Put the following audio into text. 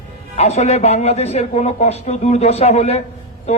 আসলে বাংলাদেশের কোনো কষ্ট দুর্দশা হলে তো।